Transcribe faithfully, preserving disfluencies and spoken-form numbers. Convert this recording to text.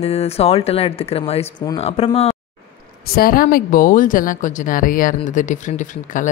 சால்ட்டெல்லாம் எடுத்துக்கிற மாதிரி ஸ்பூன், அப்புறமா செராமிக் பவுல்ஸ் எல்லாம் கொஞ்சம் நிறையா இருந்தது, different different colour.